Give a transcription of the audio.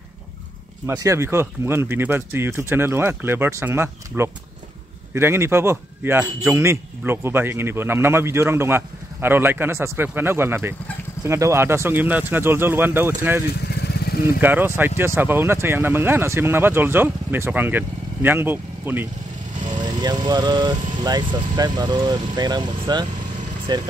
Ma·sia biko, gimikan biniba YouTube channel donga, Clever Sangma Vlog. Re·ange nipabo, ia jongni vlog-koba re·ange nibo. Namnama video-rang donga. Aro like ka·na, subscribe ka·na gualnabe. Chinga da·o ada song imna chinga joljol uan da·o chinga Garo Sahitya Sabhaona chinga iangna minga, na·simangnaba joljol mesokanggen. Niangbo uni. Niangbo aro like, subscribe aro ripengrang baksa share.